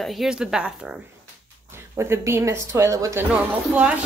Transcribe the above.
So here's the bathroom with the Bemis toilet with the normal flush.